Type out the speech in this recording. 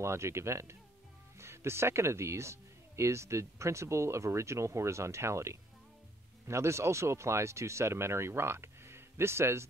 Geologic event. The second of these is the principle of original horizontality. Now this also applies to sedimentary rock. This says